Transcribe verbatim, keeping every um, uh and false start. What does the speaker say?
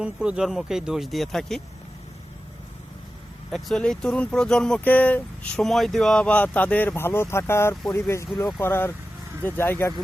প্রজন্মকেই দোষ দিয়ে থাকি। অ্যাকচুয়ালি তরুণ প্রজন্মকে সময় দেওয়া বা তাদের ভালো থাকার পরিবেশগুলো করার যে জায়গাগুলো।